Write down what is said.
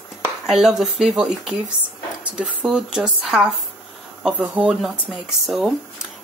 I love the flavor it gives to the food, just half of the whole nutmeg. So.